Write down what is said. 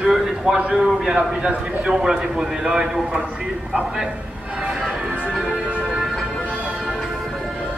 Les trois jeux ou bien la fiche d'inscription, vous la déposez là et nous on fera le tri après.